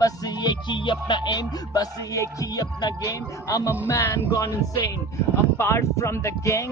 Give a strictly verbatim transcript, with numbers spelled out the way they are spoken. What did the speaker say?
बस एक ही अपना एम, बस एक ही अपना game. I'm a man gone insane, apart from the gang.